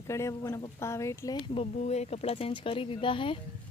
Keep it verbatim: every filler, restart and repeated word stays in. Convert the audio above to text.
નીકળ્યા બબ્બુના પપ્પા આવે એટલે. બબ્બુએ કપડાં ચેન્જ કરી દીધા હે.